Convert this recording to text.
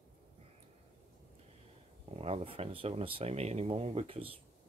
All my other friends don't want to see me anymore because